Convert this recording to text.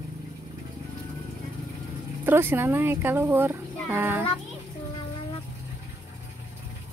Terus naik ka luhur. Nah.